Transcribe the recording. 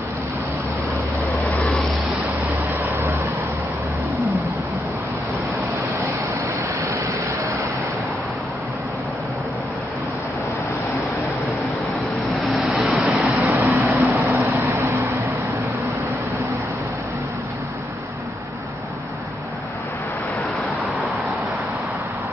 (no speech)